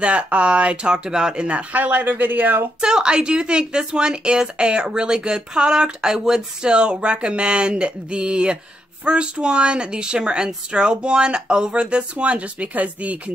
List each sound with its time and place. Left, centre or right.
0.0 s a woman's voice: right
1.7 s speech: right
2.8 s a woman's voice: centre